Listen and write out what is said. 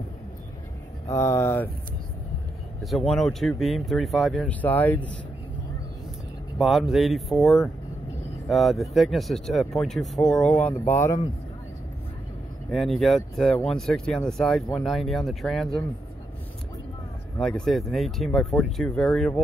It's a 102 beam, 35-inch sides. Bottom's 84. The thickness is 0.240 on the bottom. And you got 160 on the sides, 190 on the transom. And like I say, it's an 18 by 42 variable.